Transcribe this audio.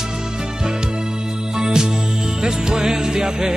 Después de haber